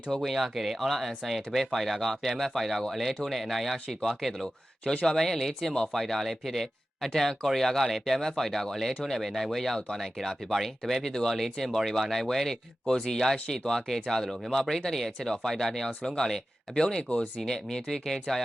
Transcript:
ထိုးခွင့်ရခဲ့တဲ့အောင်လအန်ဆန်ရဲ့တပည့်ဖိုက်တာကပြိုင်ဘက်ဖိုက်တာကိုအလဲထိုးနဲ့အနိုင်ရရှိသွားခဲ့တယ်လို့ဂျိုရှွာဘန်ရဲ့လေ့ကျင့်ဖော်ဖိုက်တာလည်းဖြစ်တဲ့အတန်ကိုရီးယားကလည်းပြိုင်ဘက်ဖိုက်တာကိုအလဲထိုးနဲ့ပဲနိုင်ပွဲရအောင်သွားနိုင်ခဲ့တာဖြစ်ပါတယ်။တပည့်ဖြစ်သူကလေ့ကျင့်ဖော်တွေပါနိုင်ပွဲတွေကိုစီရရှိသွားခဲ့ကြသလိုမြန်မာပရိသတ်တွေရဲ့အချစ်တော်ဖိုက်တာနှစ်ယောက်စလုံးကလည်းအပြုံးတွေကိုစီနဲ့မြင်တွေ့ခဲ့ကြရ။